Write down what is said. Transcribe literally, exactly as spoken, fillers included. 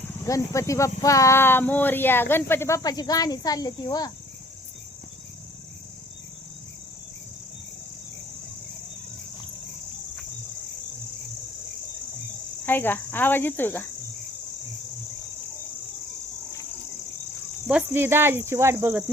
गणपती बाप्पा मोरया. गणपती बाप्पाची गाणी चालली ती व. हाय का आवाज येतोय का? बसली दाजीची वाट बघत.